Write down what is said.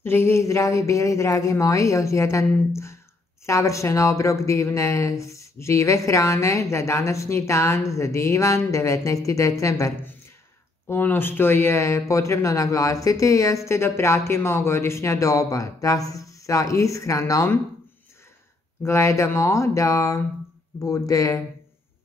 Živi i zdravi bili, dragi moji, još jedan savršen obrok divne žive hrane za današnji dan, za divan 19. decembar. Ono što je potrebno naglasiti jeste da pratimo godišnja doba, da sa ishranom gledamo da bude